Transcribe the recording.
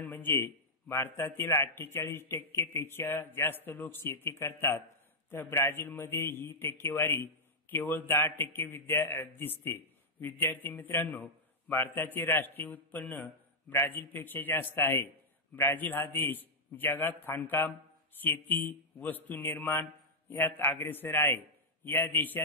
म्हणजे भारतातील 48% पेक्षा जास्त लोक शेती करतात, तर ब्राझीलमध्ये ही टक्केवारी केवळ 10% दिसते. विद्यार्थी मित्रांनो, भारताचे राष्ट्रीय उत्पन्न ब्राझीलपेक्षा जास्त आहे. ब्राझील हा देश जगात खाणकाम, शेती, वस्तू निर्माण यात अग्रेसर आहे. या देशात.